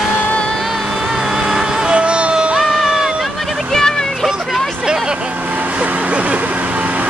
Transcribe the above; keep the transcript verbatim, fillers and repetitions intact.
Ah, don't look at the camera, you're gonna crash it.